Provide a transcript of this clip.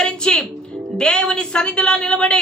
దేవుని సన్నిధిలో నిలబడి.